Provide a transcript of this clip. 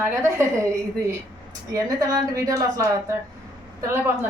నాకైతే ఇది ఇవన్నీ తినాలంటే వీడియోలో అసలు తినలేకపోతున్నాను.